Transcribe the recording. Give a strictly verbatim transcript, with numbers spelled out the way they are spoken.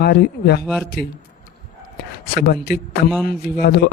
વ્યવહારથી સંબંધિત તમામ વિવાદો.